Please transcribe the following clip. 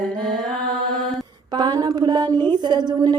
पाना फुलांनी सजून.